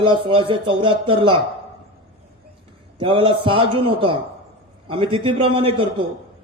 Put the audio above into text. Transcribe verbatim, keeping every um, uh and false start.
सोळाशे चौऱ्याहत्तरला, त्यावेळेला सहा जून होता. आम्ही तिथीप्रमाणे करतो.